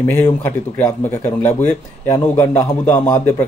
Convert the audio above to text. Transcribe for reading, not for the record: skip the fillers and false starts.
මෙහෙයුම් කටයුතු ක්‍රියාත්මක කරනු ලැබුවේ. ඒ අනුව උගණ්ඩා හමුදා මාධ්‍ය.